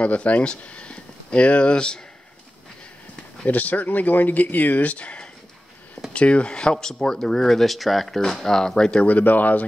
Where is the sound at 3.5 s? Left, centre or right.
Left; by 9.0 s centre.